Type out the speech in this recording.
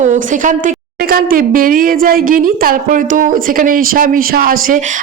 সেখান থেকে বেরিয়ে যায় গিনি। তারপরে তো সেখানে ঈশা মিশা আসে।